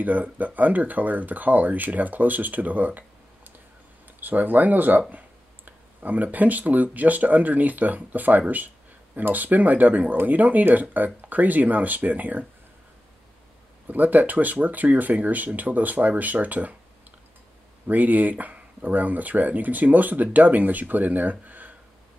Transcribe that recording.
The undercolor of the collar you should have closest to the hook. So I've lined those up. I'm going to pinch the loop just underneath the fibers, and I'll spin my dubbing whirl. And you don't need a crazy amount of spin here, but let that twist work through your fingers until those fibers start to radiate around the thread. And you can see most of the dubbing that you put in there.